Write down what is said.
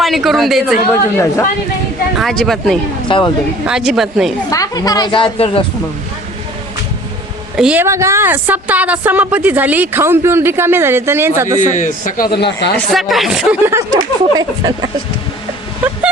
पाणी करून द्यायचंय. मोबाईल ठेवून जायचा. अजिबात नाही. काय बोलतो? अजिबात नाही. मोबाईल काय करत असतो मग? हे बघा, सप्ताह आता समापती झाली, खाऊन पिऊन रिकामे झाले तर यांचा तसं. सकाळचा नाश्ता. सकाळचा नाश्ता, पोह्याचा नाश्ता.